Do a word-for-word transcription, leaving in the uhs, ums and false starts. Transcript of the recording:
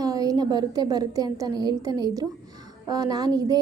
ಇನ್ನು ಬರುತ್ತೆ ಬರುತ್ತೆ ಅಂತಲೇ ಹೇಳ್ತಾನೆ ಇದ್ದರು. ನಾನು ಇದೇ.